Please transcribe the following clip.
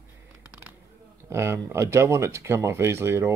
I don't want it to come off easily at all.